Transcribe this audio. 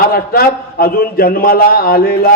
महाराष्ट्रात अजून जन्माला आलेला.